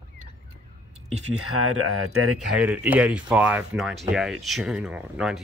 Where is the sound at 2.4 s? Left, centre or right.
Centre.